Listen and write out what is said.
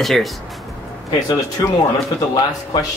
Cheers. Okay, so there's two more. I'm gonna put the last question.